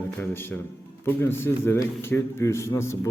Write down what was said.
Kardeşlerim. Bugün sizlere kilit büyüsü nasıl